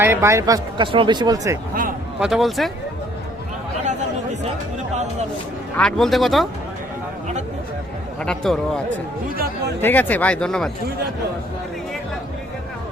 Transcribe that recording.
বাইরের পাশ কাস্টমার বেশি বলছে। কত বলছে? 8 বলতে কত? 78। ও আচ্ছা, ঠিক আছে ভাই, ধন্যবাদ।